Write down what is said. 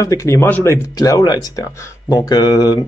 في ديك l'image ولا يبدلها ولا et cetera. Donc.